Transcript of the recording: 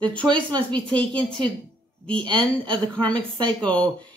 The choice must be taken to the end of the karmic cycle.